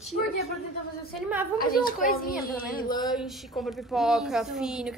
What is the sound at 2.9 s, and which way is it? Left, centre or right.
Speech, centre.